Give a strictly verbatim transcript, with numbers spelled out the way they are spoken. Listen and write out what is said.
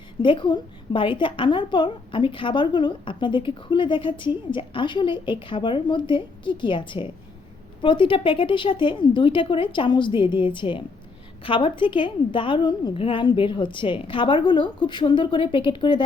দেখুন, বাড়িতে আনার পর আমি খাবারগুলো আপনাদেরকে খুলে দেখাচ্ছি যে আসলে এই খাবারের মধ্যে কি কি আছে। প্রতিটা প্যাকেটের সাথে দুইটা করে চামচ দিয়ে দিয়েছে। খাবার থেকে দারুণ ঘ্রাণ বের হচ্ছে। খাবারগুলো খুব সুন্দর করে প্যাকেট করে।